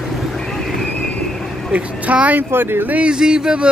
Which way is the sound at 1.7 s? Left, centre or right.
Right.